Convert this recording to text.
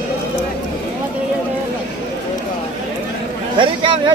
ಸರಿ.